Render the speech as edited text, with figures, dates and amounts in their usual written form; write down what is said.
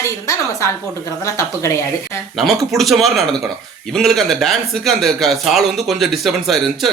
இருந்தா நம்ம சால் போட்டுக்கிறதுல தப்பு கிடையாது. நமக்கு பிடிச்ச மாதிரி நடந்துக்கணும். இவங்களுக்கு அந்த டான்ஸுக்கு அந்த சால் வந்து கொஞ்சம் டிஸ்டர்பன்ஸா இருந்துச்சு.